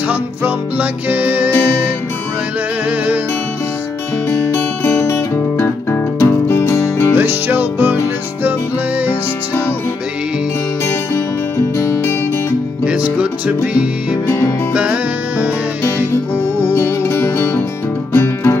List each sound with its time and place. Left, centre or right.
0.1 s music: centre
4.8 s music: left
7.2 s music: right
11.1 s music: left
12.8 s music: centre
14.2 s music: left
14.7 s music: centre
16.7 s music: left